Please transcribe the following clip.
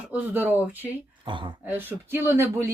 Оздоровчий, щоб тіло не боліло.